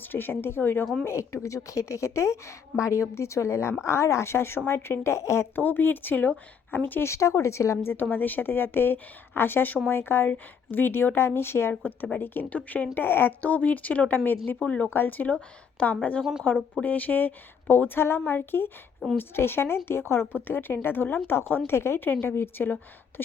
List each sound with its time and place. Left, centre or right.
0.0 s speech: left
1.0 s a woman's voice: left
5.5 s speech: left
7.0 s a woman's voice: left
8.1 s speech: left
11.7 s speech: left
13.4 s speech: left
14.6 s speech: left
14.9 s speech: left
16.5 s speech: left